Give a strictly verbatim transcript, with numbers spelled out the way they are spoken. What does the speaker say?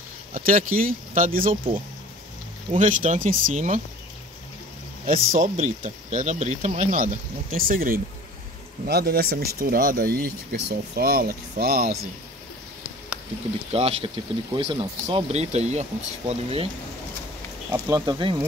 Até aqui tá de isopor. O restante em cima é só brita, pedra brita, mais nada, não tem segredo. Nada dessa misturada aí que o pessoal fala, que fazem, tipo de casca, tipo de coisa, não. Só brita aí, ó, como vocês podem ver. A planta vem muito.